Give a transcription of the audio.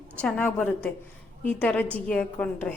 ಚೆನ್ನಾಗಿ ಬರುತ್ತೆ ಈ ಥರ ಜಿಗಿ ಹಾಕ್ಕೊಂಡ್ರೆ.